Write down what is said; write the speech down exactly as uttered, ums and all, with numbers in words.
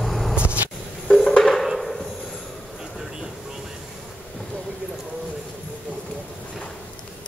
Eight thirty, roll in. Well, we get up early because we'll go to bed.